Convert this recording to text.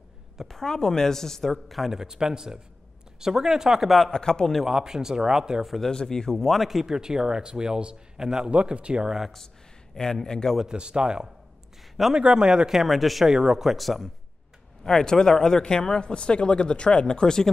The problem is they're kind of expensive. So we're going to talk about a couple new options that are out there for those of you who want to keep your TRX wheels and that look of TRX and go with this style. Now let me grab my other camera and just show you real quick something. All right, so with our other camera, let's take a look at the tread. And of course you can